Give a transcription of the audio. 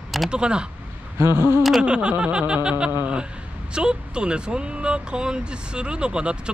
本当かな。ちょっとね、そんな感じするのかなってちょ。